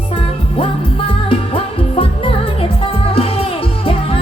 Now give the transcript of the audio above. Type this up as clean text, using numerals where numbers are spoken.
สร้างความมาความฝันได้ตายอย่า